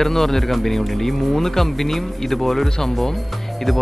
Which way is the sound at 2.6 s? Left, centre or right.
Centre.